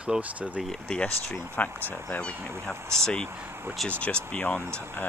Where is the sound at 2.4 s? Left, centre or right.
Right.